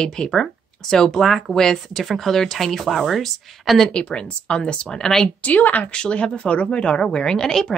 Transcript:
Paper. So black with different colored tiny flowers, and then aprons on this one. And I do actually have a photo of my daughter wearing an apron.